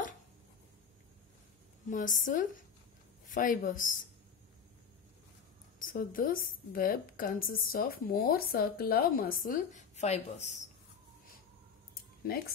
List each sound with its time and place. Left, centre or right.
1.9 s a woman's voice: left
5.8 s a woman's voice: left
12.3 s speech: left